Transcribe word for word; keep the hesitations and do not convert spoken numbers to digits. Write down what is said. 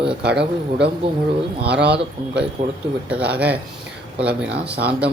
கடவுள் உடம்பு முழுவதும் ஆறாத புண்களை கொடுத்து விட்டதாக புலம்பினான். சாந்தம்.